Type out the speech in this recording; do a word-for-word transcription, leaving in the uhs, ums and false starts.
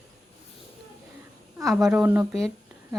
আবারও অন্য পেট।